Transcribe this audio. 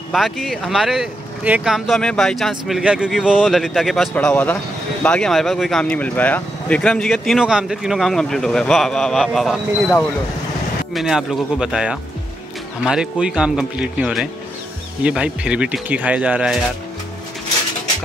बाकी हमारे एक काम तो हमें बाई चांस मिल गया क्योंकि वो ललिता के पास पड़ा हुआ था, बाकी हमारे पास कोई काम नहीं मिल पाया। विक्रम जी के तीनों काम थे, तीनों काम कंप्लीट हो गए। वाह वाह वाह वाह वाह। नहीं था वो लोग। मैंने आप लोगों को बताया हमारे कोई काम कंप्लीट नहीं हो रहे। ये भाई फिर भी टिक्की खाए जा रहा है यार।